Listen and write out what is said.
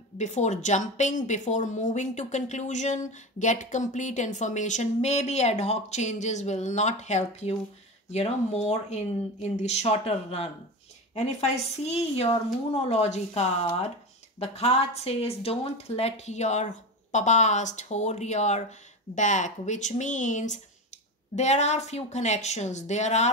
Before jumping, before moving to conclusion, get complete information. Maybe ad hoc changes will not help you, you know, more in the shorter run. And if I see your Moonology card, the card says, don't let your past hold your back, which means there are few connections.